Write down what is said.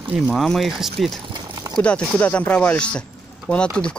И мама их спит. Куда ты, куда там провалишься? Вон оттуда.